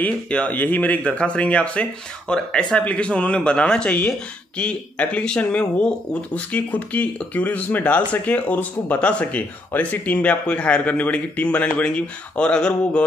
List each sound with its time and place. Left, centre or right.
0.0 s speech: centre